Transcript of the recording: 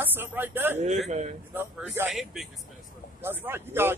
Mess up right there. Yeah, man. You know, First and biggest mess up. That's right. You got.